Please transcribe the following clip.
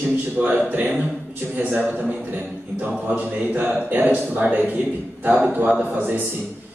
Time titular treina, o time reserva também treina. Então o Claudinei era titular da equipe, está habituado a fazer esse